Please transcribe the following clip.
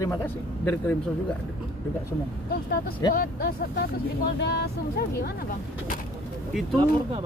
Terima kasih dari Krimsus juga semua. Status Ya. Status di Polda Sumsel gimana, Bang? Itu.